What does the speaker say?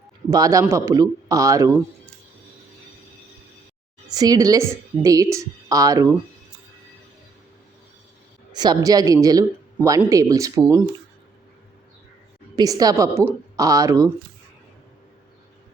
బాదాం పప్పులు 6, seedless dates 6, సబ్జా గింజలు 1 table spoon, పిస్తా పప్పు 6.